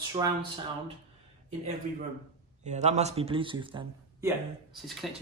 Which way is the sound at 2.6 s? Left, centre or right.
Right.